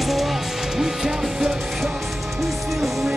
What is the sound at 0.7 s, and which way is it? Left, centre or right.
Music, centre.